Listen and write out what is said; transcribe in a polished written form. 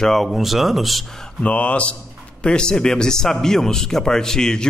Já há alguns anos, nós percebemos e sabíamos que a partir de